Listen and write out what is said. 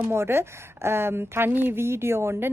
ஒரு தனி வீடியோ ஒன்று.